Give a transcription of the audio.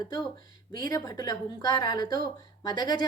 వీరభటుల హుంకారాలతో మదగజ.